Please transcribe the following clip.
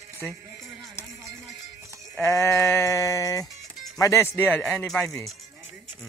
Sim. Mais 10 dias, ele vai vir.